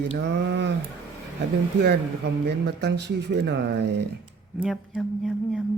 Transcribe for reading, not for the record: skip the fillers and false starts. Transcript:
เนาะให้เพื่อนๆคอมเมนต์มาตั้งชื่อช่วยหน่อย ยับยับยับยับ